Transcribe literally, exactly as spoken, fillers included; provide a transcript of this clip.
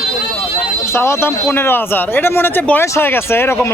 চাওয়া দাম পনেরো হাজার। এটা মনে হচ্ছে বয়স হয়ে গেছে এরকম।